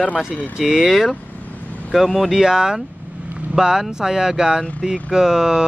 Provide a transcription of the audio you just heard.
Masih nyicil. Kemudian ban saya ganti ke